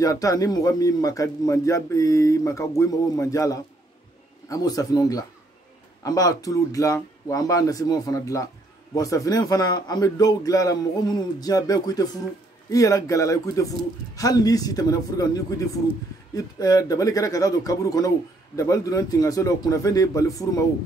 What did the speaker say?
Ta ni mɔgɔ min maka manja maka go i mago manja la, an b'o safinɛw dilan, an b'a tulu dilan, wa an b'a nasimaw fana dilan. Bon, safinɛ fana, an bɛ dɔw dilan la, mɔgɔ minnu diɲɛ bɛɛ ko i tɛ furu, i yɛrɛ galala i ko i tɛ furu, hali n'i si tɛmɛna furu kan, n'i ko i tɛ furu, dabali kɛra ka taa don kaburu kɔnɔ o, dabali donna tinkaso la, kunnafɛn de ye bali furu ma o.